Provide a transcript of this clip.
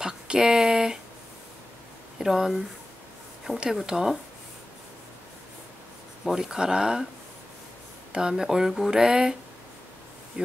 밖에 이런 형태부터 머리카락, 그 다음에 얼굴에.